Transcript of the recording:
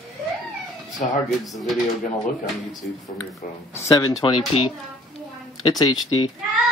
So how good's the video gonna look on YouTube from your phone? 720p. It's HD.